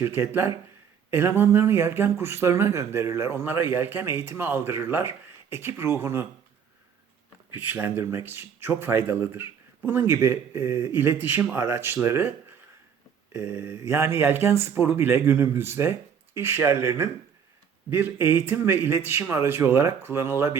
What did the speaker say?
Şirketler elemanlarını yelken kurslarına gönderirler. Onlara yelken eğitimi aldırırlar. Ekip ruhunu güçlendirmek için çok faydalıdır. Bunun gibi iletişim araçları, yani yelken sporu bile günümüzde iş yerlerinin bir eğitim ve iletişim aracı olarak kullanılabilir.